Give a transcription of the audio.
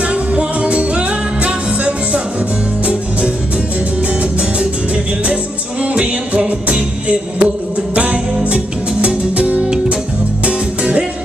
I wanna work out some song. If you listen to me, I'm gonna give you a little word of advice. Listen.